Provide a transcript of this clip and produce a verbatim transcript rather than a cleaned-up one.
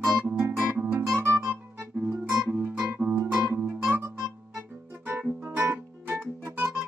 (no speech)